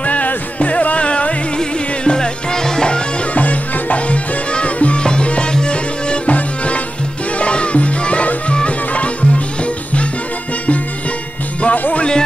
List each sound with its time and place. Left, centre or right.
0.0 s music: left; by 3.0 s centre
3.3 s music: left
11.6 s music: left